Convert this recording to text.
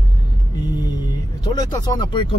Y solo esta zona, pues.